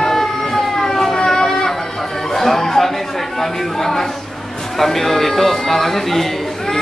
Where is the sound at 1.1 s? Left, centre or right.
Left.